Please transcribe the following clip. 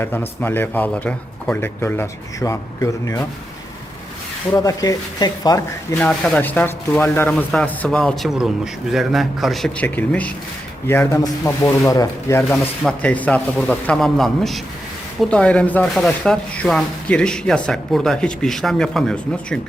Yerden ısıtma levhaları, kolektörler şu an görünüyor. Buradaki tek fark yine arkadaşlar, duvarlarımızda sıvı alçı vurulmuş. Üzerine karışık çekilmiş. Yerden ısıtma boruları, yerden ısıtma tesisatı burada tamamlanmış. Bu dairemize arkadaşlar şu an giriş yasak. Burada hiçbir işlem yapamıyorsunuz. Çünkü